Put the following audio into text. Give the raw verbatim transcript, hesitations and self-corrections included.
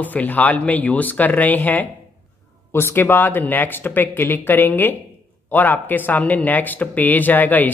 फिलहाल में यूज़ कर रहे हैं। उसके बाद नेक्स्ट पे क्लिक करेंगे और आपके सामने नेक्स्ट पेज आएगा।